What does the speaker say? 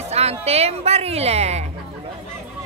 Ang Team Barile.